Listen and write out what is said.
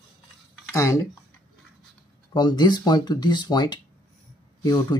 And from this point to this point, you have to